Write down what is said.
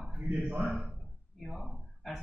Wie geht's euch? Ja, also.